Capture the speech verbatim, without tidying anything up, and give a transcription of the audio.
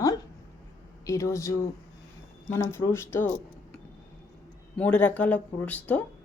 ఈరోజు మనం ఫ్రూట్స్తో మూడు రకాల ఫ్రూట్స్తో.